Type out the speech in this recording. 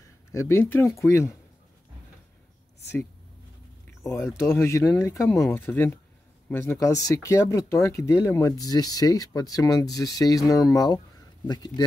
É bem tranquilo. Ó, eu tô girando ele com a mão, ó, tá vendo? Mas no caso, você quebra o torque dele, é uma 16, pode ser uma 16 normal.